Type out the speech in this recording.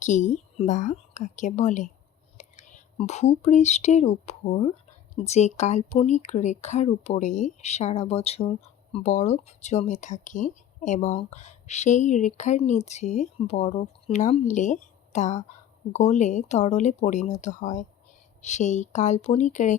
কি বা কাকে বলে? ভূপৃষ্ঠের উপর যে কাল্পনিক রেখার উপরে সারা বছর বরফ জমে থাকে এবং সেই রেখার নিচে বরফ নামলে তা গলে তরলে পরিণত হয়, সেই কাল্পনিক।